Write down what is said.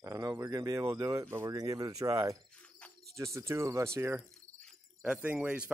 I don't know if we're going to be able to do it, but we're going to give it a try. It's just the two of us here. That thing weighs